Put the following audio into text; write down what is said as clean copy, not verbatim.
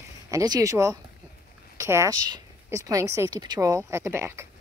And as usual, Cash is playing safety patrol at the back.